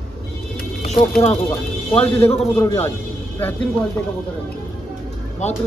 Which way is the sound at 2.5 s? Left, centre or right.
Centre.